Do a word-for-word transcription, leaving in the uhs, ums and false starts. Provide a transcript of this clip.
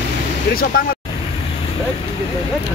এটা সব বাংলা।